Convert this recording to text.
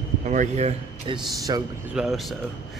And right here is so good as well, so.